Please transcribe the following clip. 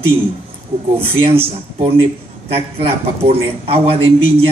Tin ku konfiansa pone ta kla pa pone awa den biña.